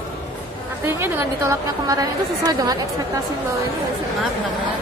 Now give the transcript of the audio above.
Artinya dengan ditolaknya kemarin itu sesuai dengan ekspektasi Mbak Weni nggak sih? Maaf, nggak.